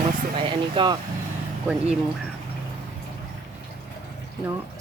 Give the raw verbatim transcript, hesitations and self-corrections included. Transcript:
มาสวย อันนี้ก็ กวนอิมค่ะ เนาะ